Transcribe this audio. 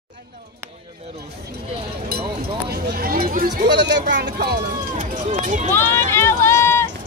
Pull a little round the corner. Come on, Ella!